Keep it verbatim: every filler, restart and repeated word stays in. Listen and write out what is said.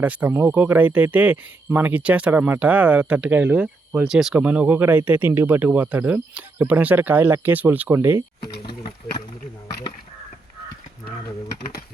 పడేస్తాము. ఒక్కొక్క రైతు అయితే మనకి ఇచ్చేస్తాడనమాట తట్టుకాయలు ఒలిచేసుకోమని. ఒక్కొక్క రైతు అయితే ఇంటికి పట్టుకుపోతాడు. ఎప్పుడైనా సరే కాయలు లెక్కేసి ఒలుచుకోండి. ఎనిమిది, ముప్పై తొమ్మిది, నలభై, నలభై ఒకటి.